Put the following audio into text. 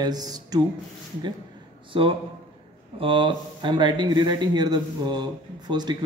As 2. Okay, so I am rewriting here the first equation.